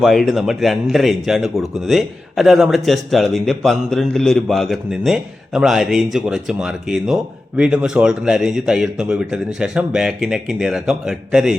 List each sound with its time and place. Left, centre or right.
0.0 s a man's voice: centre